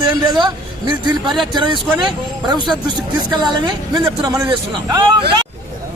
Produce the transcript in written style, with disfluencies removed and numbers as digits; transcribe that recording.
ఏం లేదు. మీరు దీని పర్యటన చర్య తీసుకొని ప్రభుత్వ దృష్టికి తీసుకెళ్లాలని మేము చెప్తున్నాం, మనం చేస్తున్నాం.